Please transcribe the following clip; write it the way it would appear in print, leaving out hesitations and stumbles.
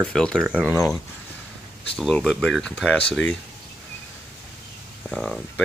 Filter, I don't know. Just a little bit bigger capacity.